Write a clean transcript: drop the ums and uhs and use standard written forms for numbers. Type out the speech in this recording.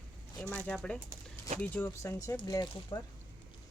એમાં જ આપણે બીજું ઓપ્શન છે બ્લેક ઉપર.